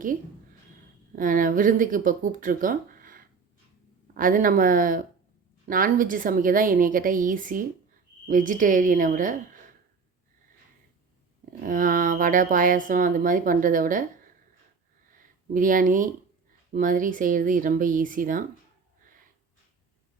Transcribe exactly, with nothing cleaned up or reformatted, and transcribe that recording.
விருந்துக்கு இப்போ கூப்பிட்ருக்கோம். அது நம்ம நான்வெஜ்ஜு சமைக்க தான் என்னைய கேட்டால் ஈஸி, வெஜிடேரியனை விட. வடை பாயாசம் அந்த மாதிரி பண்ணுறத விட பிரியாணி இது மாதிரி செய்கிறது ரொம்ப ஈஸி தான்.